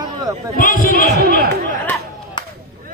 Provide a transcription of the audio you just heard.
बहुत सुंदर।